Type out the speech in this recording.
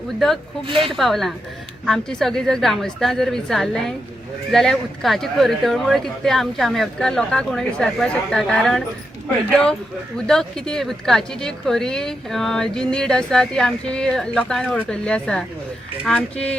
उदक खूब लेट पावलां. आमची सगळीं जर ग्रामस्थां जर विचारलें जाल्यार उदकाची खरी तळमळ कितें तें आमच्या आंब्या उदकार लोकांक कोणूय विचारपाक शकता, कारण उदक कितें, उदकाची जी खरी जी नीड आसा ती आमची लोकांक वळखल्ली आसा. आमची.